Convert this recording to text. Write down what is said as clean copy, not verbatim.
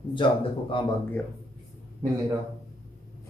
जाओ देखो कहाँ भाग गया, मिल नहीं रहा।